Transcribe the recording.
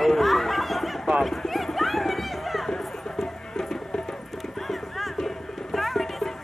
Bob.